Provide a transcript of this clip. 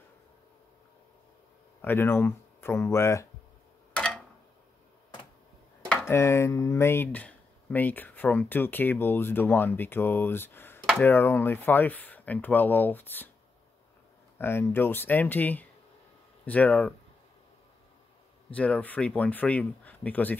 I don't know from where, and make from two cables the one, because there are only 5 and 12 volts, and those empty there are 3.3, because if